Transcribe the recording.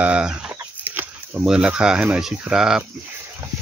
ประเมินราคาให้หน่อยสิครับ